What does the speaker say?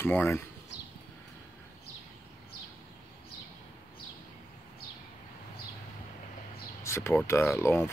Morning. Support the law.